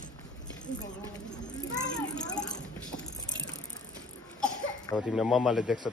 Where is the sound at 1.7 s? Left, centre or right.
Centre.